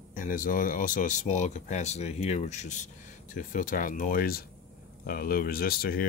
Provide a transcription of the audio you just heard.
And there's also a smaller capacitor here, which is to filter out noise. A little resistor here.